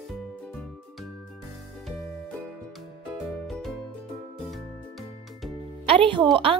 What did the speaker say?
Ari ho ang